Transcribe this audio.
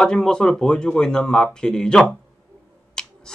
모습을 보여주고 있는 마필이죠.